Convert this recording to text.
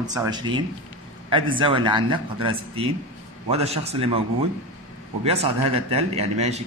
29. ادي الزاوية اللي عندك قدرها 60، وهذا الشخص اللي موجود وبيصعد هذا التل، يعني ماشي.